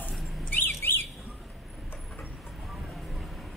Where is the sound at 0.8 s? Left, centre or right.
Left.